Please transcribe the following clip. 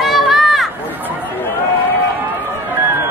1-2-4.